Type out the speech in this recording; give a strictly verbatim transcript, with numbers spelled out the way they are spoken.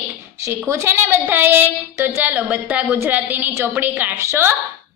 શીખવું છે ને બધાએ? તો ચાલો બધા ગુજરાતીની ચોપડી કાઢશો.